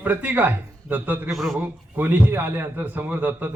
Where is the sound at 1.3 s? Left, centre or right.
Centre.